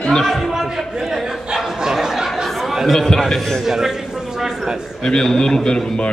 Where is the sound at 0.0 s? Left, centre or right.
Centre.